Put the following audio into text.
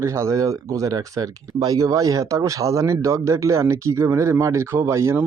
সাজাই গোজায় রাখছে আর কি। বাইকে ভাই হেতাকো সাজানির ডগ দেখলে আপনি কি করবেন রে, মাটির খো ভাই।